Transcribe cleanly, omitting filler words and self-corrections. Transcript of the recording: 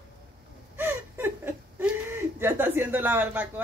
Ya está haciendo la barbacoa.